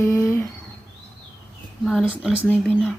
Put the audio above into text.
Mga alas 9 na.